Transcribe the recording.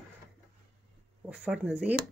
وفرنا زيت.